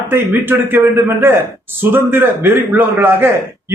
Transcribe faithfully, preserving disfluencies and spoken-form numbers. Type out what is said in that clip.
நாட்டை மீட்டெடுக்க வேண்டும் என்ற சுதந்திர வெறி உள்ளவர்களாக.